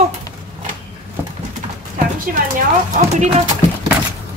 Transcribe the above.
잠시만요. 그리나.